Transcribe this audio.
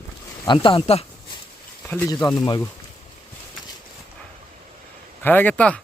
안 따, 안 따. 팔리지도 않는 말고. 가야겠다.